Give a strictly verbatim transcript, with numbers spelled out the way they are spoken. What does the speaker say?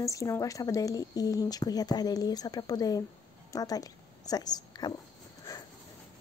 Que não gostava dele e a gente corria atrás dele só pra poder matar ele. Só isso. Acabou.